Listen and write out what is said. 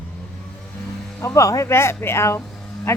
เขาบอกให้แวะไปเอา